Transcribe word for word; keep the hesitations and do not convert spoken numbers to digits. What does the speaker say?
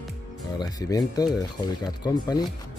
Agradecimiento de The Hobby Card Company.